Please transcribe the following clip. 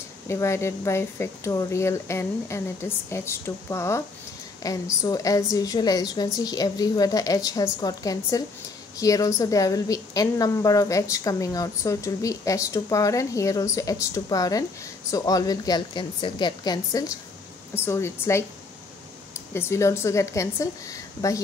Divided by factorial n, and it is h to power n. So as usual, as you can see, everywhere the h has got cancelled. Here also there will be n number of h coming out, so it will be h to power n. Here also h to power n, so all will get cancelled. So it's like this will also get cancelled, but